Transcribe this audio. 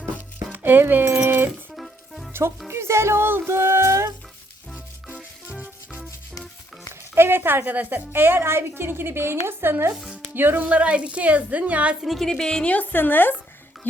Evet. Çok güzel oldu. Evet arkadaşlar, eğer Aybüke'ninkini beğeniyorsanız yorumlara Aybüke yazın. Yasin'inkini beğeniyorsanız.